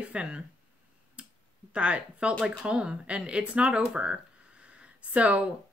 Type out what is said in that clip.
And that felt like home, and it's not over. So